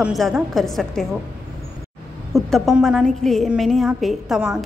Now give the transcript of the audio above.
कम ज़्यादा कर सकते हो। उत्तपम बनाने के लिए मैंने यहाँ पे तवा